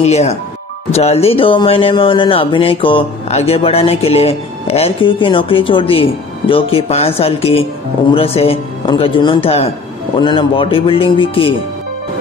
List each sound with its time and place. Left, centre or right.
0.0 s speech: left